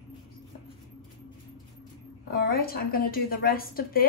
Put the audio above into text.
All right, I'm gonna do the rest of this.